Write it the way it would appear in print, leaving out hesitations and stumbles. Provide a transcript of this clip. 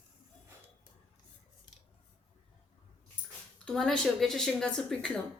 तुम्हाला शेवग्याच्या शेंगाचं पिठलं.